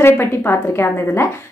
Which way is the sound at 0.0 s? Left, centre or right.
Left.